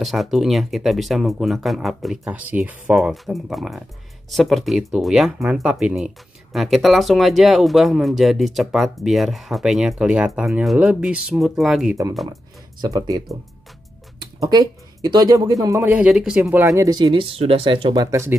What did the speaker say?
Satunya kita bisa menggunakan aplikasi Vault, teman-teman. Seperti itu ya, mantap ini. Nah, kita langsung aja ubah menjadi cepat biar HP-nya kelihatannya lebih smooth lagi, teman-teman. Seperti itu. Oke, itu aja mungkin teman-teman ya. Jadi kesimpulannya di sini sudah saya coba tes di